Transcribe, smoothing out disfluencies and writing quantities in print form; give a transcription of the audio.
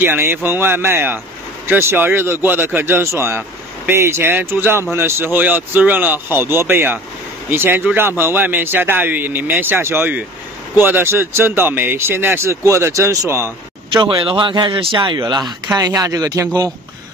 点了一份外卖啊，这小日子过得可真爽啊，比以前住帐篷的时候要滋润了好多倍啊。以前住帐篷，外面下大雨，里面下小雨，过得是真倒霉，现在是过得真爽。这会的话开始下雨了，看一下这个天空。